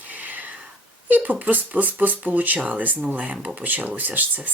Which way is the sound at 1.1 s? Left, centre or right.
Right.